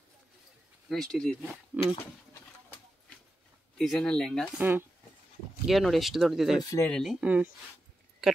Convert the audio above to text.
Next ಇದಿದೆ. Designer lehenga. Gear ನೋಡಿ ಎಷ್ಟು ದೊಡ್ಡದಿದೆ. ಫ್ಲೇರ್ ಅಲ್ಲಿ. ಕಟ್.